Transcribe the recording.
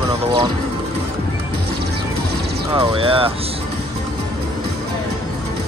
Another one. Oh yes.